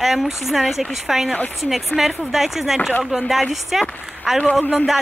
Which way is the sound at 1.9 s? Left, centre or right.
Left.